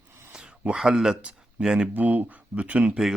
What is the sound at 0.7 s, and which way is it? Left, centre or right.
Speech, centre.